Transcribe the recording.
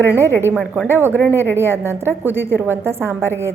ಒಗ್ಗರಣೆ ರೆಡಿ ಮಾಡಿಕೊಂಡೆ. ಒಗ್ಗರಣೆ ರೆಡಿ ಆದ ನಂತರ ಕುದೀತಿರುವಂಥ ಸಾಂಬಾರಿಗೆ.